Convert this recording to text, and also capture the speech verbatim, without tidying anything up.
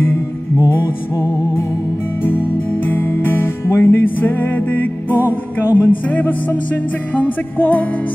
我錯。為你寫的歌，教問這不心酸，直行直過。